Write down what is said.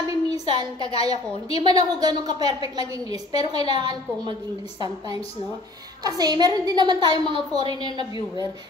Minsan, kagaya ko, hindi man ako ganun ka-perfect mag-English, pero kailangan kong mag-English sometimes, no? Kasi meron din naman tayong mga foreigner na viewer.